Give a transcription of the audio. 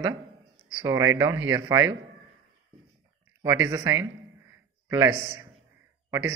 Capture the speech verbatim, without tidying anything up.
So write down here five. What is the sign? Plus. What is